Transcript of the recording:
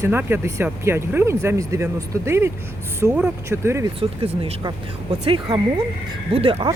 Ціна 55 гривень замість 99, 44% знижка. Оцей хамон буде.